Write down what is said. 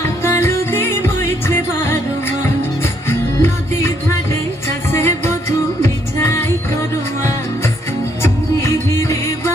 কালুদি বইছে 12 মাস, নদী ধারে চাষে বধু মিছাই করো। চিরি হিরি।